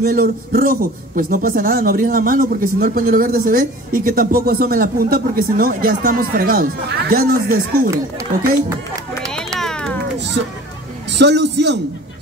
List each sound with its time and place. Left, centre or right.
0.0 s a man's voice: right
9.6 s a sound: centre
10.1 s music: right
11.1 s a man's voice: right